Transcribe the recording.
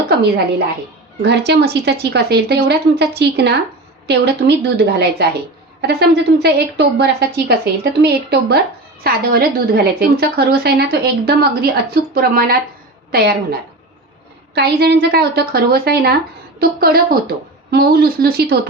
कमी झालेलं आहे. घरच्या म्हशीचा चीक असेल तर एवढा तुमचा चीक ना तेवढं तुम्ही दूध घालायचं आहे. आता समजा तुमचा एक टोपभर असा चीक असेल तर तुम्ही एक टोपभर साधंवालं दूध घालायचं. तुमचा खरवस आहे ना तो एकदम अगदी अचूक प्रमाणात तयार होणार. काही जणांचं काय होतं, खरवस आहे ना तो कडक होतो, मऊ लुसलुशीत होत.